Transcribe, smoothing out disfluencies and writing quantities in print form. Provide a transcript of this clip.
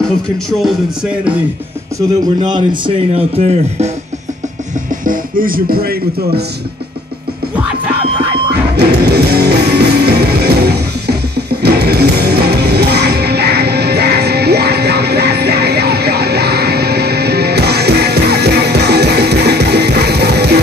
Of controlled insanity so that we're not insane out there. Lose your brain with us. 1, 2, 3, 4.